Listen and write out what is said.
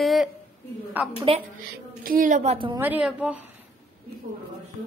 அப்படியே கீழே பார்த்த மாதிரி வைப்போம்.